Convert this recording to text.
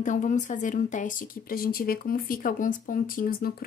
Então, vamos fazer um teste aqui pra gente ver como fica alguns pontinhos no crochê.